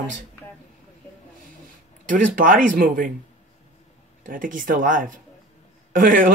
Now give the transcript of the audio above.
Dude, his body's moving. I think he's still alive.